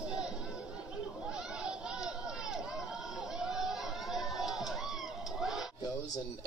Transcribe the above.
Goes and